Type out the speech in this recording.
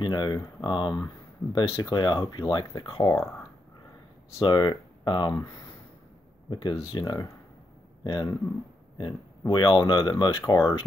You know, basically, I hope you like the car. So, because, you know, and we all know that most cars